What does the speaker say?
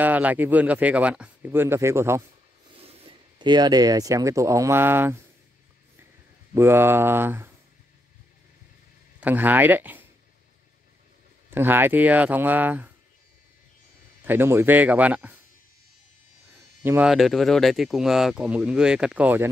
Lại cái vườn cà phê các bạn ạ, cái vườn cà phê của Thông. Thì để xem cái tổ ong mà bữa tháng 2 đấy. Tháng 2 thì Thông thấy nó mới về các bạn ạ. Nhưng mà đợt vừa rồi đấy thì cũng có một người cắt cỏ cho.